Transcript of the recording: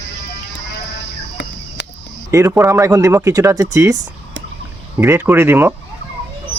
এর উপর আমরা এখন দিব কিছুটা হচ্ছে চিজ গ্রেট করে দিব।